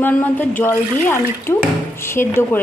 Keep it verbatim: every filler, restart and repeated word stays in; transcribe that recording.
পরিমাণ মতো জল দিয়ে আমি একটু সেদ্ধ করে।